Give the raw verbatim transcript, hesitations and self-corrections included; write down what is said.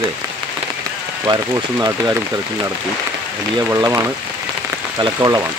ഫയർഫോഴ്സും നാട്ടുകാരും തെരച്ചിൽ നടത്തി. വലിയ വെള്ളമാണ്, കലക്കവെള്ളമാണ്.